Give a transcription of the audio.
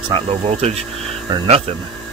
It's not low voltage or nothing.